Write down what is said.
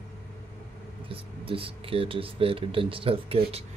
This cat is very dangerous cat.